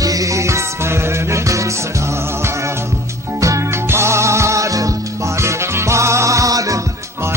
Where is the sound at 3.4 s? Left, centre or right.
Right.